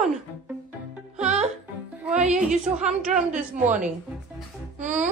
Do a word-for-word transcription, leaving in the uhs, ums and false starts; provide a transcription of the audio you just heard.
Huh? Why are you so humdrum this morning? Hmm?